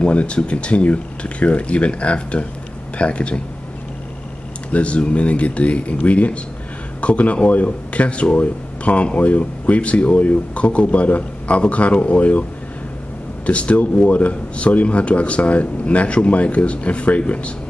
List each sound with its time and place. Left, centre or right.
0.0 s speech: left
4.7 s speech: left
13.5 s speech: left